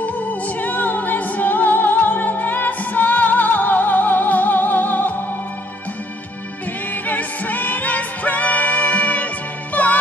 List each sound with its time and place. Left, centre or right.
0.0 s music: left
7.1 s music: left